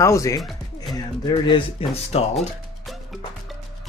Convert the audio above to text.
Housing, and there it is installed.